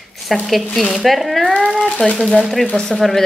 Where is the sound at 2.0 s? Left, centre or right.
Left.